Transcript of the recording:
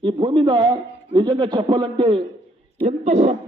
ఈ భూమి మీద నిజంగా చెప్పాలంటే ఎంత.